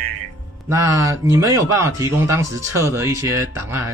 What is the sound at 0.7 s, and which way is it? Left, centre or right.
Speech, centre.